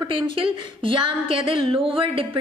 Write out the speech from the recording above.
Potential, या हम कह दें लोअर।